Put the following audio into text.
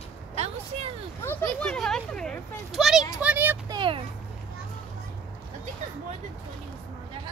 I will see. Those are 100. 20, 20 up there. I think there's more than 20 small. There.